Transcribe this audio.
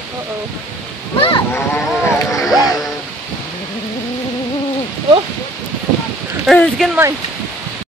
Uh-oh. Look! Oh. Let's get in line.